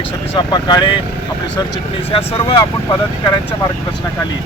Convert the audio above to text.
सतीशआप्पा काळे, आपले सरचिटणीस, या सर्व आपण पदाधिकाऱ्यांच्या मार्गदर्शनाखाली.